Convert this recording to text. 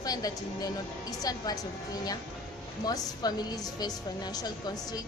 Find that in the northeastern part of Kenya, most families face financial constraints.